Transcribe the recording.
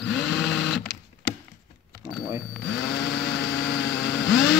Wrong way.